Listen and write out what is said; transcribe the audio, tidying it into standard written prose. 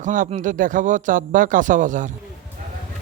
এখন আপনাদের দেখাবো চাঁদভা কাঁচা বাজার।